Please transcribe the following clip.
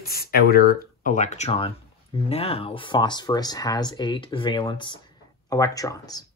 Outer electron. Now phosphorus has 8 valence electrons.